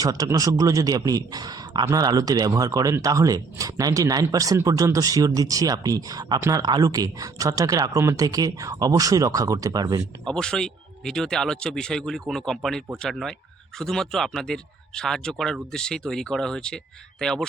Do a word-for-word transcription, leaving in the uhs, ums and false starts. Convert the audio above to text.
ছত্রাকনাশকগুলো যদি আপনি আপনার আলুতে ব্যবহার করেন, তাহলে ninety nine percent পর্যন্ত শিওর দিচ্ছি, আপনি আপনার আলুকে ছত্রাকের আক্রমণ থেকে অবশ্যই রক্ষা করতে পারবেন। অবশ্যই ভিডিওতে আলোচ্য বিষয়গুলি কোনো কোম্পানির প্রচার নয়, শুধুমাত্র আপনাদের সাহায্য করার উদ্দেশ্যেই তৈরি করা হয়েছে। তাই অবশ্যই।